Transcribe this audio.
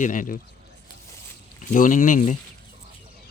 ที่ไหนดู อยู่นิ่งๆดิ